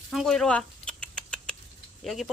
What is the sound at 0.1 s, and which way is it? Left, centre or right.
Rodents, centre.